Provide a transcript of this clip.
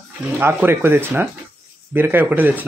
ఆకుకూర ఎక్కువ తెచ్చిన, బీరకాయ ఒకటే తెచ్చిన.